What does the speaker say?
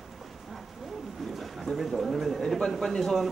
Depan, depan ni seorang.